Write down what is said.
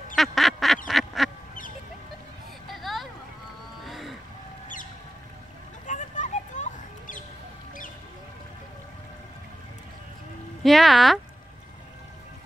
We gaan het pakken, toch? Ja.